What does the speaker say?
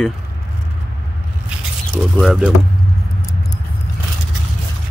Here. Let's go grab that one.